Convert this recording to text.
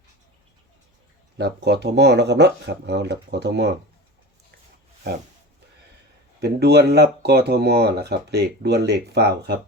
รับกทมเนาะครับเนาะครับเอารับกทม ครับ เป็นด่วนรับกทมนะครับเลขด่วนเลขฝ้าวครับ